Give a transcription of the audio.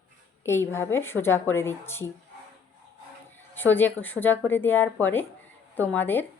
এইভাবে সোজা করে দিচ্ছি। সোজা সোজা করে দেওয়ার পরে তোমাদের।